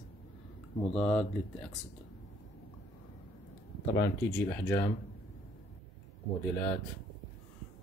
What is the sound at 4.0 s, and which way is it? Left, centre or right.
Speech, centre.